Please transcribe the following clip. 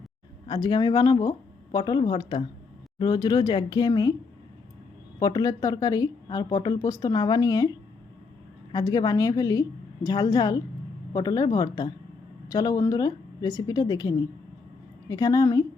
আজকে আমি বানাবো পটল ভর্তা। রোজ রোজ একঘেয়েমি পটলের তরকারি আর পটল পোস্ত না বানিয়ে আজকে বানিয়ে ফেলি ঝাল ঝাল পটলের ভর্তা। চলো বন্ধুরা, রেসিপিটা দেখে নিই। এখানে আমি